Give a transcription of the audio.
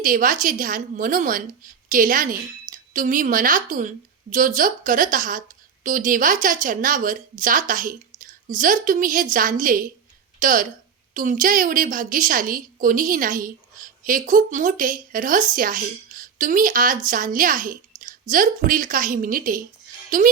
देवाचे ध्यान मनोमन केल्याने तुम्ही मनातून जो जप करत आहात तो देवाच्या चरणावर जात आहे. जर तुम्ही हे जाणले तर तुमच्या एवढे भाग्यशाली कोणीही नाही. हे खूप मोठे रहस्य आहे. तुम्ही आज जाणले आहे. जर पुढील काही मिनिटे तुम्ही